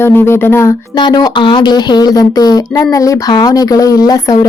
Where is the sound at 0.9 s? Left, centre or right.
Left.